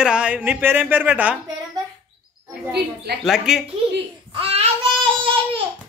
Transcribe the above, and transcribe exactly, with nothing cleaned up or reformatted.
నీ పేరేం పేరు బేటా? లక్కీ.